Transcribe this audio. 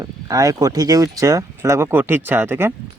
આ એ કોઠી જેવું જ છે, લગભગ કોઠી જ છે આ તો કે.